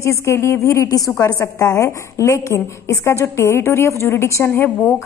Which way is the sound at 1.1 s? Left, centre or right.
Left.